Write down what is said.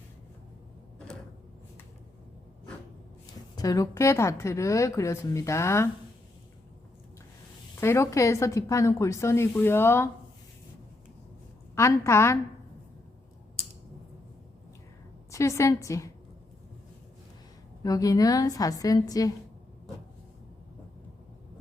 자, 이렇게 다트를 그려줍니다. 자, 이렇게 해서 뒷판은 골선이고요. 안탄 7cm, 여기는 4cm.